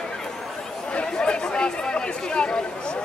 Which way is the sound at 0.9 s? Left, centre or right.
Left.